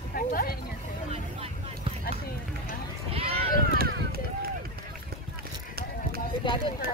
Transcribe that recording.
Practice it in your crib. Actually, I have. That didn't hurt.